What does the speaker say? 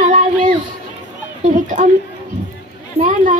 My life is to become.